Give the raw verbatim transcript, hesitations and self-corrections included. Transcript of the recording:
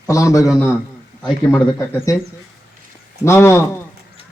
ಫಲಾನುಭವಿಗಳನ್ನ ಆಯ್ಕೆ ಮಾಡಬೇಕಾಗ್ತೈತಿ. ನಾವು.